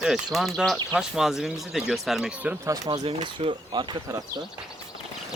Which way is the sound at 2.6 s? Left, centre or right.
Right.